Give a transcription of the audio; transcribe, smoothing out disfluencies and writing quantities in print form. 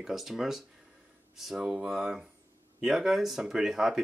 Customers. So yeah, guys, I'm pretty happy.